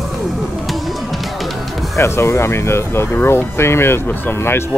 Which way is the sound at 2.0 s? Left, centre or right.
Left.